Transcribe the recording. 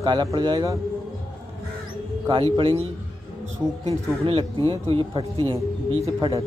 काला पड़ जाएगा, काली पड़ेंगी, सूखने लगती हैं तो ये फटती हैं, बीच से फट।